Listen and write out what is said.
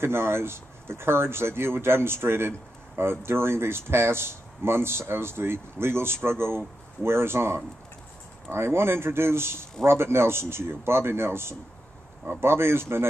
Recognize the courage that you have demonstrated during these past months as the legal struggle wears on. I want to introduce Robert Nelson to you, Bobby Nelson. Bobby has been